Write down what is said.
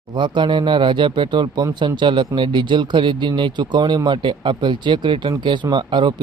વાંકાનેરના રાજા petrol pump સંચાલકને diesel ખરીદીની ચૂકવણી માટે આપેલ ચેક રિટર્ન કેસમાં આરોપી.